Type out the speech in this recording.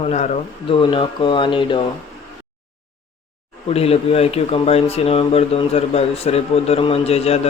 होणार 2 क आणि ड. पुढील PYQ combine November 2022. Repo दर म्हणजे ज्या.